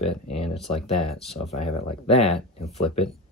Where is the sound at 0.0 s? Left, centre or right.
Centre.